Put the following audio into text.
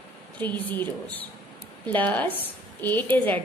3 zeros plus 8 is at